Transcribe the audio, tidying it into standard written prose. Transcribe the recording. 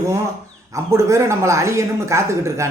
50 பேரும் நம்மளை அழியணும்னு காத்துக்கிட்டு இருக்காங்க.